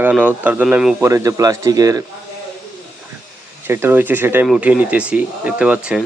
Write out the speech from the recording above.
লাগানো, তার জন্য আমি উপরে যে প্লাস্টিকের সেটা রয়েছে সেটা আমি উঠিয়ে নিতেছি, দেখতে পাচ্ছেন।